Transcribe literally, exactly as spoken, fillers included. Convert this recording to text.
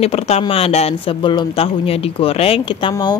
Ini pertama, dan sebelum tahunya digoreng kita mau